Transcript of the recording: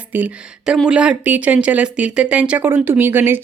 असतील तर मुलं हट्टी चंचल असतील तर त्यांच्याकडून तुम्ही गणेश.